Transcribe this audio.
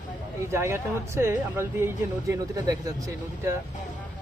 এই জায়গাটা হচ্ছে, আমরা যদি এই যে নদীটা দেখা যাচ্ছে, এই নদীটা।